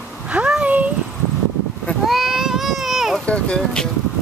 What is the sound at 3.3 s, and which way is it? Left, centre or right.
Music, centre.